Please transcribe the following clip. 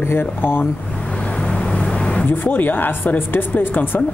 Here on Yuphoria, as far as display is concerned,